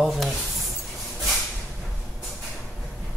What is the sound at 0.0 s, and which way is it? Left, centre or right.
Speech, centre.